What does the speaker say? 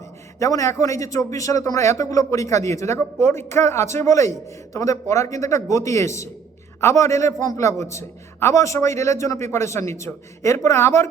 যেমন এখন এই যে 24 সালে তোমরা এতগুলো পরীক্ষা দিয়েছো, দেখো পরীক্ষা আছে বলেই তোমাদের পড়ার কিন্তু একটা গতি এসছে। আবার রেলের form fill up হচ্ছে, আবার সবাই রেলের জন্য প্রিপারেশান নিচ্ছ, এরপরে আবার।